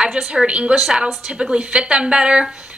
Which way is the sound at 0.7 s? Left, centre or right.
Centre.